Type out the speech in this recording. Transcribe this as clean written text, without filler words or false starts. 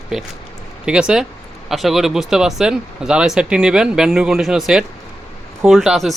ঠিক আছে, আশা করি বুঝতে পারছেন। যারা এই সেটটি নেবেন, ব্র্যান্ড নিউ কন্ডিশনের সেট, ফুল টাচ।